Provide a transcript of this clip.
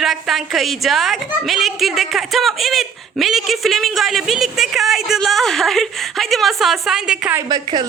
Kayacak. Melek Gül de kay. Tamam, evet. Melek Gül Flamingo ile birlikte kaydılar. Hadi Masal, sen de kay bakalım.